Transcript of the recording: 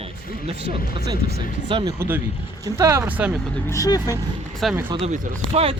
Ну, не все, процентів 70, самі ходові. Кентавр, самі ходові Шифенг, самі ходові зараз Файт.